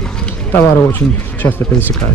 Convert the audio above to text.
Товары очень часто пересекаются.